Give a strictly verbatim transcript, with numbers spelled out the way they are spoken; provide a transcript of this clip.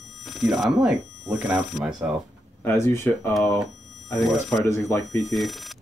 You know, I'm like looking out for myself. As you should. Oh, I think What? This part is like P T.